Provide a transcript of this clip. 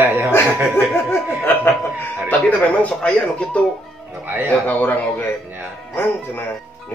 Ya. Tapi teh memang sok aya nu kitu. Sok aya. Ya ka urang oge. Nya. Mang cenah.